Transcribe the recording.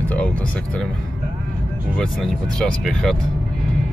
Je to auto, se kterým vůbec není potřeba spěchat.